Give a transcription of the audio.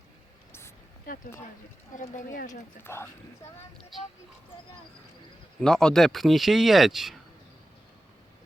Tato rządzi. Robię Ja rządzę. No odepchnij się i jedź.